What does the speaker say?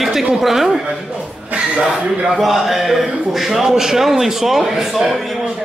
O que tem que comprar mesmo? Colchão, lençol.